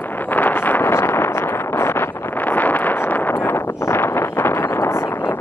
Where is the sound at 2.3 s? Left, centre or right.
Left.